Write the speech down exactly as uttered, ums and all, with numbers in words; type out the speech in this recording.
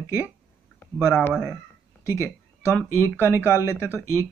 के बराबर है। ठीक है, तो हम एक का निकाल लेते हैं, तो एक।